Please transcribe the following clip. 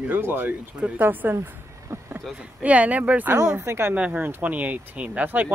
It was like in 2018. 2000. Yeah, I never seen her. I don't think I met her in 2018. That's like